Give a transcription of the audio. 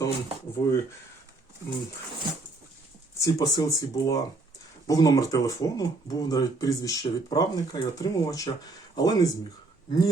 Там в цій посилці був номер телефону, був навіть прізвище відправника і отримувача, але не зміг. Ні.